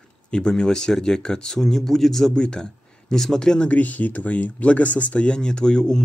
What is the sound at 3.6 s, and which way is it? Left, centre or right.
Speech, left.